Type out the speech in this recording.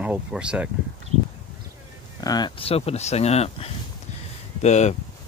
Hold for a sec. Alright, let's open this thing up. The